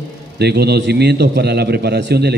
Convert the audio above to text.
De conocimientos para la preparación del